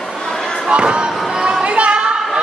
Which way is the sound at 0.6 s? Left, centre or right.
Right.